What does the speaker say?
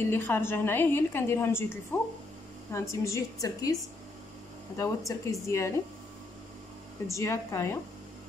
اللي خارجه هنايا هي اللي كنديرها من جهة الفوق، فهمتي، من جهة التركيز. هذا هو التركيز ديالي، كتجي هكايا.